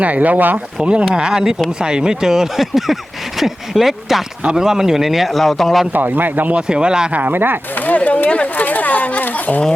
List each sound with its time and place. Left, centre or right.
0.0 s speech: right
0.8 s speech: centre
5.9 s a man's voice: right
6.6 s speech: centre
7.1 s a man's voice: right
7.8 s speech: left